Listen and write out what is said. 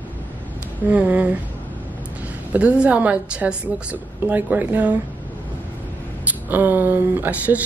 But this is how my chest looks like right now. I should